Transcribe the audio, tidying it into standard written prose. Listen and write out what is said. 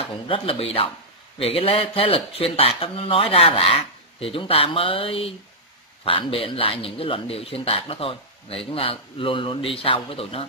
Cũng rất là bị động, vì cái thế lực xuyên tạc nó nói ra rã thì chúng ta mới phản biện lại những cái luận điệu xuyên tạc đó thôi, để chúng ta luôn luôn đi sau với tụi nó.